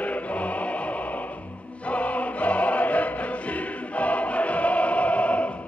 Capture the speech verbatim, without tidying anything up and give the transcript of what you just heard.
Шагает отчизна моя.